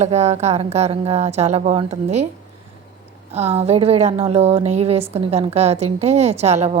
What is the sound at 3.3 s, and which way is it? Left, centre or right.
Speech, right.